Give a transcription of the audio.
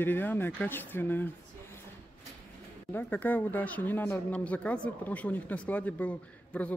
Деревянная, качественная. Да, какая удача. Не надо нам заказывать, потому что у них на складе был в.